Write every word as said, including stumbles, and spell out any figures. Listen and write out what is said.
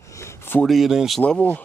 forty-eight inch level.